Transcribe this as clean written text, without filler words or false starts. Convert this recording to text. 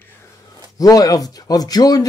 Right, I've joined